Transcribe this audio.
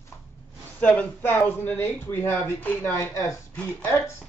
7008, we have the 89 SPX.